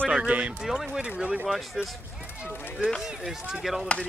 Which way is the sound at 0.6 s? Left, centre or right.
Centre.